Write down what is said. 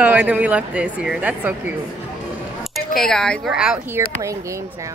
Oh, and then we left this here. That's so cute. Okay, guys, we're out here playing games now.